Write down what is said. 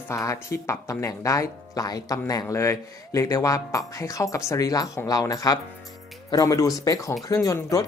ฟ้าที่ปรับตำแหน่งได้หลายตำแหน่งเลย เรียกได้ว่าปรับให้เข้ากับสรีระของเรานะครับ เรามาดูสเปคของเครื่องยนต์รถ